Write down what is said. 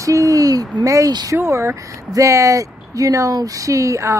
She made sure that, you know, she